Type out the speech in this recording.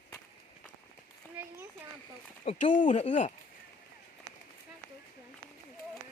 ได้ยินเสียงน้ำตก โอ้จู้นะเอื้อ